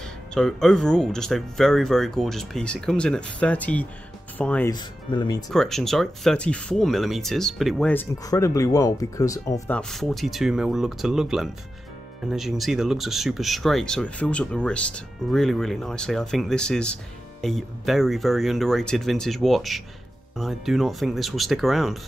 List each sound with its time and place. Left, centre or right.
0.0 s speech: centre
4.7 s speech: centre
5.5 s speech: centre
9.8 s speech: centre